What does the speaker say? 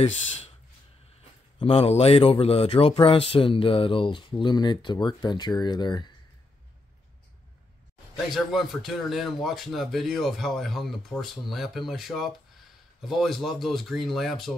Nice amount of light over the drill press, and it'll illuminate the workbench area there. Thanks everyone for tuning in and watching that video of how I hung the porcelain lamp in my shop. I've always loved those green lamps.